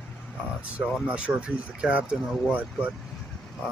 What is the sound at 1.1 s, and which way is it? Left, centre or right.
Speech, centre.